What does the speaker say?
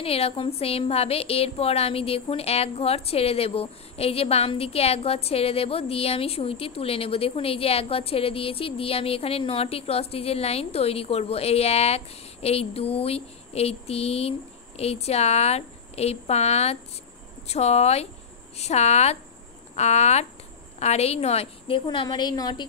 এরকম সেমভাবে। এরপর আমি দেখুন এক ঘর ছেড়ে দেব, এই যে বাম দিকে এক ঘর ছেড়ে দেব, দিয়ে আমি সুইটি তুলে নেব। দেখুন এই যে এক ঘর ছেড়ে দিয়েছি, দিয়ে আমি এখানে 9টি ক্রস স্টিচের লাইন তৈরি করব। এই 1, এই 2, এই 3, এই 4, এই 5, 6, 7, 8 আর এই 9। দেখুন আমার এই 9টি।